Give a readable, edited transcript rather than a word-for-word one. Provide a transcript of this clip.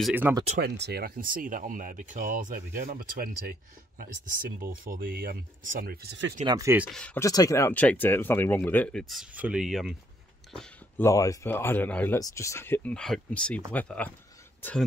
Is number 20, and I can see that on there because, there we go, number 20. That is the symbol for the sunroof. It's a 15 amp fuse. I've just taken it out and checked it. There's nothing wrong with it. It's fully live, but I don't know. Let's just hit and hope and see whether turn.